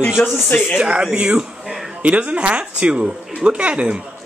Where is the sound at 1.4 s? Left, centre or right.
Centre.